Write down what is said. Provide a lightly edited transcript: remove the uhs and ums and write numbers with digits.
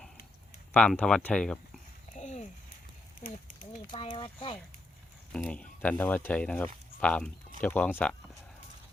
ฟาร์มธวัชชัยครับ นี่ไปวัดใจ นี่ท่านธวัชชัยนะครับฟาร์มเจ้าของสระ